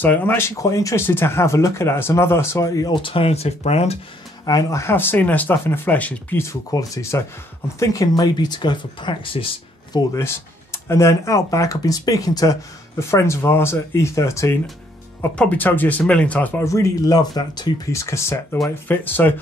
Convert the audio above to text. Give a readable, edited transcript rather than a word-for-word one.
So I'm actually quite interested to have a look at that. It's another slightly alternative brand, and I have seen their stuff in the flesh. It's beautiful quality. So I'm thinking maybe to go for Praxxis for this. And then out back, I've been speaking to the friends of ours at E13. I've probably told you this a million times, but I really love that two-piece cassette, the way it fits. So